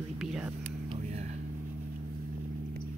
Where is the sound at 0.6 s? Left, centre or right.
Right.